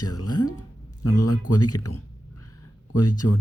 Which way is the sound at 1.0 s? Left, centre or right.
Left.